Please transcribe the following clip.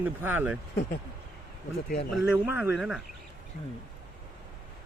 นึกพลาดเลย มันสะเทือนเหรอ มันเร็วมากเลยนั่นน่ะ ใช่